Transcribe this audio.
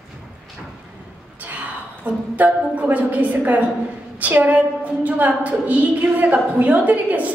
자, 어떤 문구가 적혀 있을까요? 치열한 궁중암투 이규회가 보여드리겠습니다.